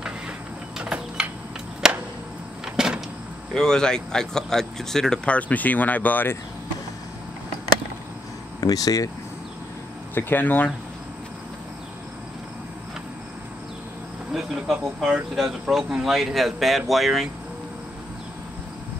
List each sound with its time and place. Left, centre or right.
1.8 s arrow: centre
2.6 s a sound: centre
3.5 s speech: centre; by 6.3 s left
8.5 s speech: left
10.1 s speech: left
14.3 s speech: centre